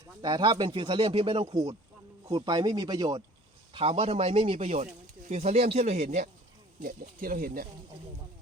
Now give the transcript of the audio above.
แต่ถ้าเป็นฟิวซาเรียมพี่ไม่ต้องขูด ขูดไปไม่มีประโยชน์ ถามว่าทำไมไม่มีประโยชน์ ฟิวซาเรียมที่เราเห็นเนี่ย ที่เราเห็นเนี่ย